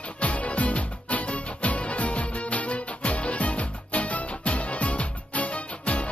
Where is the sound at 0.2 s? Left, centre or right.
Left.